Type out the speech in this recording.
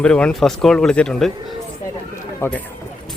Number 1 first call വിളിച്ചിട്ടുണ്ട്. Okay.